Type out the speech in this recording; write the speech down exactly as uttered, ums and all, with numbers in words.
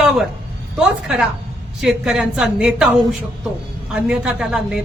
तोच खरा शेतकऱ्यांचा नेता होऊ शकतो, अन्यथा त्याला नेता.